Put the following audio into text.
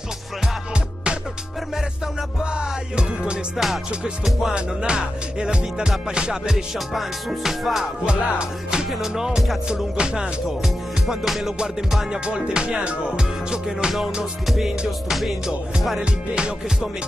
Sono frenato. Per me resta un abbaglio. In tutta onestà, ciò che sto qua non ha è la vita da pascià, bere champagne sul sofà, voilà. Ciò che non ho un cazzo lungo tanto, quando me lo guardo in bagno a volte piango. Ciò che non ho uno stipendio stupendo, fare l'impegno che sto mettendo.